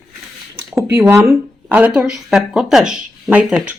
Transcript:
Kupiłam, ale to już w Pepco też, majteczki.